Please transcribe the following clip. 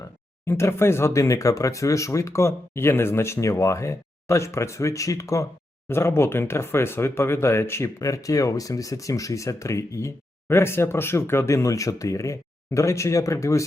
Інтерфейс годинника працює швидко, є незначні лаги, тач працює чітко. За роботу інтерфейсу відповідає чіп RTL8763i, версія прошивки 1.04. До речі, я придивився.